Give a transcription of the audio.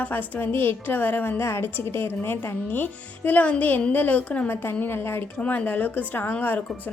First வந்து 8:30 வரை வந்து அடிச்சுக்கிட்டே இருந்தேன் தண்ணி. இதில் வந்து எந்த அளவுக்கு நம்ம தண்ணி நல்லா அடிக்கிறோமோ அந்த அளவுக்கு ஸ்ட்ராங்காக இருக்கும்.